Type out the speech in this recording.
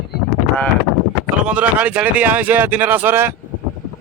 হ্যাঁ, চলো বন্ধুরা, গাড়ি ছেড়ে দেওয়া হয়েছে দিনের আসরে।